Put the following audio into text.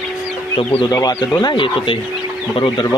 То буду давати до неї, тут і беру.